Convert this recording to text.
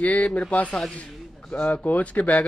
ये मेरे पास आज कोच के बैग।